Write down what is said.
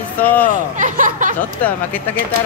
そう。ちょっとは負けたけた。